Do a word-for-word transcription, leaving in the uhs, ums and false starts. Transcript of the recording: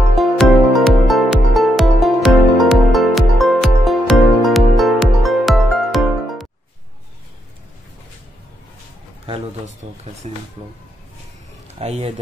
Hello दोस्तों, कैसे हैं आप लोग। आइए।